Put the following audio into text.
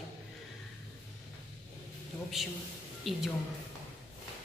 В общем, идем.